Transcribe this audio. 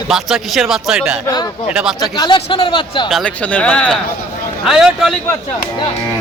বাচ্চা কিসের বাচ্চা এটা? এটা বাচ্চা কিসের? কালেকশনের বাচ্চা। কালেকশনের বাচ্চা। হাই টলিক বাচ্চা।